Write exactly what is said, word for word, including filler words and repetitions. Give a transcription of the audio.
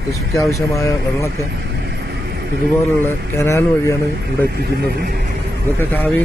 കൃഷിക്കാവശ്യമായ വെള്ളമൊക്കെ ഇതുപോലുള്ള കനാൽ വഴിയാണ് ഇവിടെ എത്തിക്കുന്നത്. ഇതൊക്കെ കാവേരി.